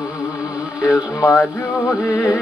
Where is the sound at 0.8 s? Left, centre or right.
Left.